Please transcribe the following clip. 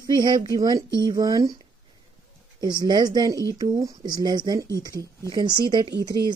We have given E1 is less than E2 is less than E3. You can see that E3 is